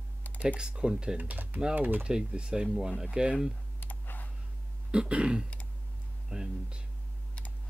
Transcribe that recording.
Text content. Now we take the same one again and.